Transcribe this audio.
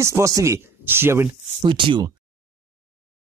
Sports TV sharing with you.